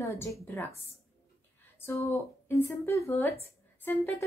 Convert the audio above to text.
Drugs. So in simple words,